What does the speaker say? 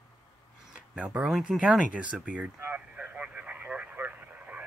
Now Burlington County disappeared.